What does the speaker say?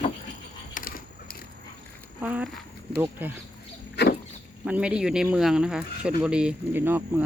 ปาดดกแท้ มันไม่ได้อยู่ในเมืองนะคะชลบุรีมันอยู่นอกเมือง